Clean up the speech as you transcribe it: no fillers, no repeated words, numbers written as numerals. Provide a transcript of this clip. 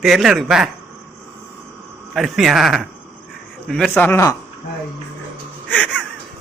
தெரியல எனக்குப்பா. அருமையா இந்த மாதிரி சொல்லலாம். ஐயோ.